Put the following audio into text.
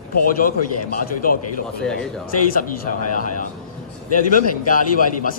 破咗佢贏馬最多嘅紀錄。哦，40幾場。 42場，係啊係啊。你又點樣評價呢位練馬師？